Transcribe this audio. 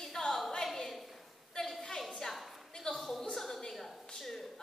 到外面那里看一下，那个红色的那个是。